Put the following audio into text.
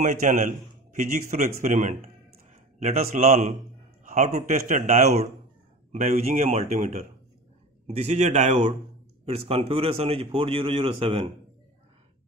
My channel Physics Through Experiment. Let us learn how to test a diode by using a multimeter. This is a diode. Its configuration is 4007.